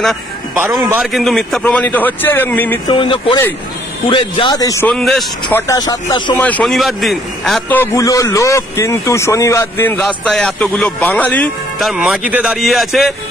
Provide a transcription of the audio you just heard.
না, বারংবার কিন্তু মিথ্যা প্রমাণিত হচ্ছে এবং মিথ্যা প্রমাণিত করেই কুড়ের জাত এই সন্ধ্যে 6টা 7টার সময় শনিবার দিন এতগুলো লোক কিন্তু শনিবার দিন রাস্তায় এতগুলো বাঙালি তার মাটিতে দাঁড়িয়ে আছে।